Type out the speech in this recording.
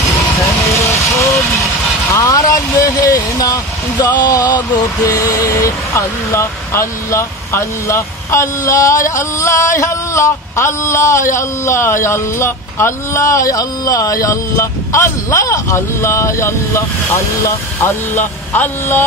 শ্যামের ছবি আর আসবে না জগতে। আল্লাহ আল্লাহ আল্লাহ আল্লাহ আল্লাহ আল্লাহ আল্লাহ আল্লাহ আল্লাহ আল্লাহ আল্লাহ আল্লাহ আল্লাহ আল্লাহ আল্লাহ আল্লাহ আল্লাহ।